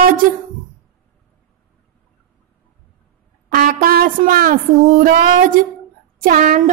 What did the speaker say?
આકાશમાં સૂરજ, ચાંદ.